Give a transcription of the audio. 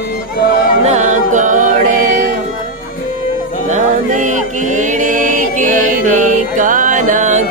ना कोडे नानी किडी किडी काना.